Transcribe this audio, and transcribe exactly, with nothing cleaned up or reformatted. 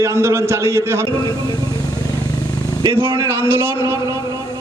আন্দোলন চালিয়ে যেতে হবে। এ ধরনের আন্দোলন।